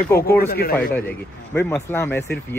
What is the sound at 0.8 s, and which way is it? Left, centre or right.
Speech, centre.